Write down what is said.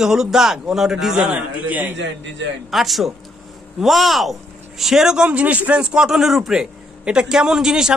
হলুদ দাগ ওনা, ওটা ডিজাইন। 800। ওয়াও, সেরকম জিনিস ফ্রেন্ডস, কটনের উপরে। এটা কেমন জিনিস?